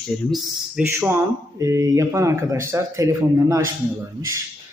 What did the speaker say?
Ve şu an yapan arkadaşlar telefonlarını açmıyorlarmış.